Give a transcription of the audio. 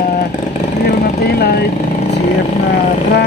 Hero na taillight, CF na.